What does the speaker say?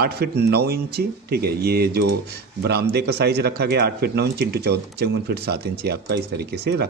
8 feet 9 इंची, ठीक है। ये जो बरामदे का साइज रखा गया 8 फीट 9 इंच into 54 feet 7 इंची आपका इस तरीके से।